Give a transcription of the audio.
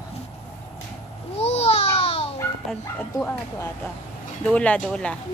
Wow! Ato, ato, ato. Dula, dula.